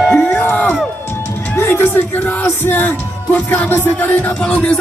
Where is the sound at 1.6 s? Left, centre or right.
Left.